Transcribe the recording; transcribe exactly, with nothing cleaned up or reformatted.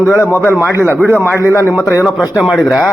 ಒಂದ್ ವೇಳೆ ಮೊಬೈಲ್ ಮಾಡ್ಲಿಲ್ಲ, ವಿಡಿಯೋ ಮಾಡ್ಲಿಲ್ಲ, ನಿಮ್ಮ ಹತ್ರ ಏನೋ ಪ್ರಶ್ನೆ ಮಾಡಿದ್ರೆ.